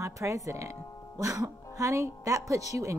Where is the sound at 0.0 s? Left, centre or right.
Right.